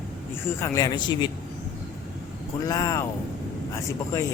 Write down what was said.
นี่คือครั้งแรกในชีวิต คนลาวอาจสิบ่เคยเห็น